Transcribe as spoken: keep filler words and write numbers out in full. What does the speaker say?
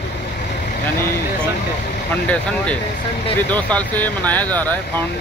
यानी foundation day अभी दो साल से मनाया जा रहा है।